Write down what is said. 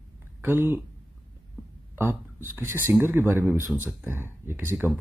कल आप किसी सिंगर के बारे में भी सुन सकते हैं या किसी।